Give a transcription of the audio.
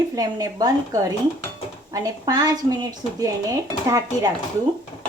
ફ્લેમને બંધ કરી અને 5 મિનિટ સુધી એને ઢાંકી રાખશું.